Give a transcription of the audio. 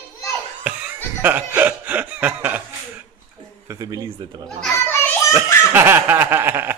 Ça c'est Belize, là, t'as.